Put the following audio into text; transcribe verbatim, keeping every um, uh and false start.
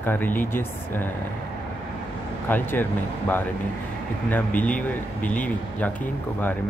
का religious culture में बारे में, इतना बिलीव बिलीविंग यकीन को बारे में।